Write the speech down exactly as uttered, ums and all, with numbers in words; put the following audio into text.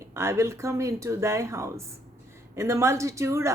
I will come into thy house. In the multitude.